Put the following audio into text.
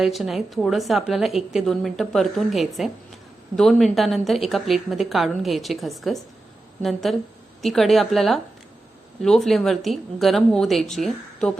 नाही, थोडंसं आपल्याला 1 ते 2 मिनटं परतून घ्यायचं आहे. 2 मिनटानंतर एका प्लेटमध्ये काढून घ्यायचे खसखस. नंतर ती कढई आपल्याला लो फ्लेमवरती गरम होऊ द्यायची आहे. तो.